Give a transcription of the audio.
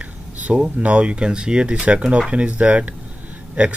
So now you can see here the second option is that